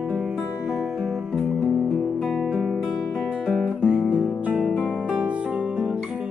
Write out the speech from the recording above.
(no speech)